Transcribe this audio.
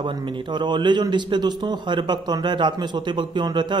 Minute. और always on display दोस्तों हर वक्त ऑन रहा है, रात में सोते वक्त भी ऑन रहता है।